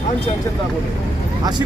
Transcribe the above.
अनसँक्शन दाखवले. अशी.